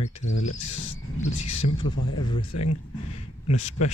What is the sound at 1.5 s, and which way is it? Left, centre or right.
Cricket, left.